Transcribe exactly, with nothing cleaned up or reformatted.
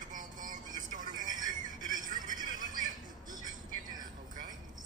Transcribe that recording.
The ball pause and you started walking and then dribble to get it like Wait, can't do that. Okay.